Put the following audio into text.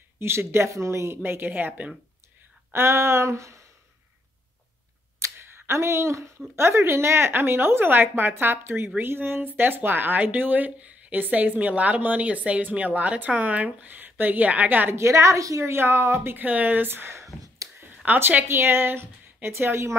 You should definitely make it happen. I mean, other than that, I mean, those are like my top three reasons. That's why I do it. It saves me a lot of money. It saves me a lot of time. But yeah, I got to get out of here, y'all, because I'll check in and tell you my